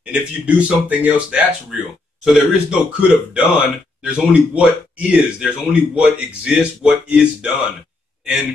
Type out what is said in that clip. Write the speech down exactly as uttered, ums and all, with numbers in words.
And if you do something else, that's real. So there is no could have done. There's only what is. There's only what exists, what is done. And